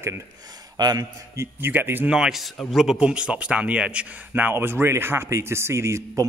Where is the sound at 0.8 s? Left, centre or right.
Right.